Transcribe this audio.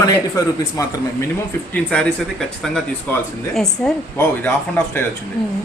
₹185 మాత్రమే. మినిమం 15 శారీస్ అయితే ఖచ్చితంగా తీసుకోవాల్సిందే. Yes sir. Wow, ఇది half and half style వచ్చింది.